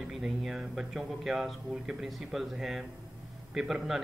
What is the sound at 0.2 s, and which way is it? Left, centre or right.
Speech, centre.